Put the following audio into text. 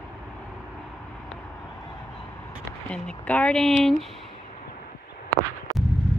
And the garden.